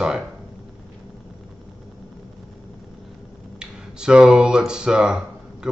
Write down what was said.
So let's go